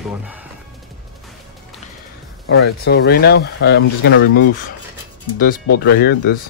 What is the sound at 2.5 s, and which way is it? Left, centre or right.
Speech, left.